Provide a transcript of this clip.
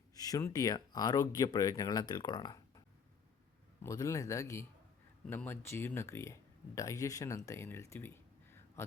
ಶುಂಠಿಯ ಆರೋಗ್ಯ ಪ್ರಯೋಜನಗಳನ್ನ ತಿಳ್ಕೊಳ್ಳೋಣ. ಮೊದಲನೇದಾಗಿ ನಮ್ಮ ಜೀರ್ಣಕ್ರಿಯೆ, ಡೈಜೆಷನ್ ಅಂತ ಏನು ಹೇಳ್ತೀವಿ.